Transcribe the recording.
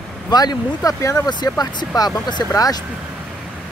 Vale muito a pena você participar. Banco Cebraspe.